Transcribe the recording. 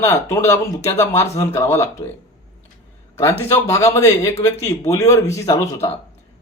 तोंड दाबून बुक्क्यांचा मार सहन करावा लागतोय. क्रांती चौक भागामध्ये एक व्यक्ती बोलीवर भिशी चालवत होता.